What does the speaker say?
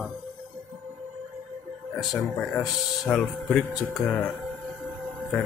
SMPS half brick juga.